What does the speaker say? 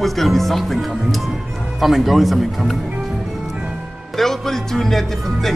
Always going to be something coming, isn't it? Something going, something coming. Everybody's doing their different thing.